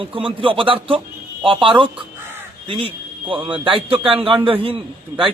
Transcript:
মুখ্যমন্ত্রী অপদার্থ, অপারক, তিনি দায়িত্বজ্ঞানহীন।